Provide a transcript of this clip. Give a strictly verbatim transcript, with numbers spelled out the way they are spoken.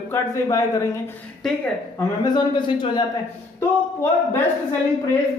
फ्लिपकार्ट से ही बाय करेंगे, ठीक है, हम अमेज़न पे स्विच हो जाते हैं। तो best selling price.